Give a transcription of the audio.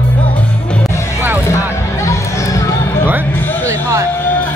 Wow, it's hot. What? It's really hot.